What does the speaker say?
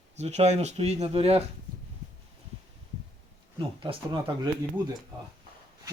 Звичайно, стоїть на дверях. Ну, та сторона так вже і буде, а.